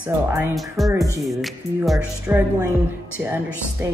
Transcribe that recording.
So I encourage you, if you are struggling to understand.